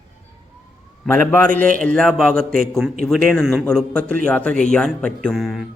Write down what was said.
മലബാറിലെ എല്ലാ ഭാഗത്തേക്കും ഇവിടെ നിന്നും എളുപ്പത്തിൽ യാത്ര ചെയ്യാൻ പറ്റും.